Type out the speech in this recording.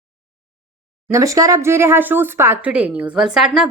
નમસ્કાર, આપ જોઈ રહ્યા છો spark today news. વલસાડના